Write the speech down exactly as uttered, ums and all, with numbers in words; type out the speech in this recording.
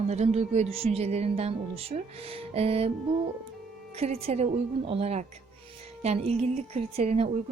Duygu ve düşüncelerinden oluşur. E, bu kritere uygun olarak, yani ilgililik kriterine uygun.